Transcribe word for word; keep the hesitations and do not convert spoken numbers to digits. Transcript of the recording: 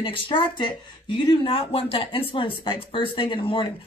Extract it. You do not want that insulin spike first thing in the morning.